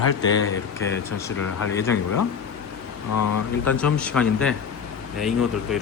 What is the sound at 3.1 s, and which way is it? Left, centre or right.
Speech, left.